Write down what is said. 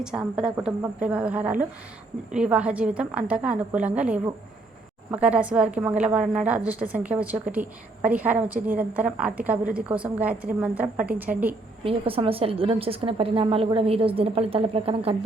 సంపద, కుటుంబం, ప్రేమ వ్యవహారాలు, వివాహ జీవితం అంతగా అనుకూలంగా లేవు. మకర రాశి వారికి మంగళవారం నాడు అదృష్ట సంఖ్య వచ్చి 1. పరిహారం వచ్చి నిరంతరం ఆర్థిక అభివృద్ధి కోసం గాయత్రి మంత్రం పఠించండి. మీ యొక్క సమస్యలు దూరం చేసుకునే పరిణామాలు కూడా ఈ రోజు దిన ఫలితాల ప్రకారం కనిపిస్తాయి.